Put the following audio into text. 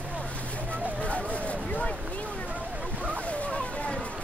You're like me when I.